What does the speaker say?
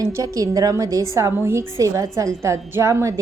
त्यांच्या केंद्रामध्ये सामूहिक सेवा चालतात, ज्यामध्ये.